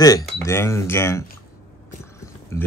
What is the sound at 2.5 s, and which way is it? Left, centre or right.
Speech, centre.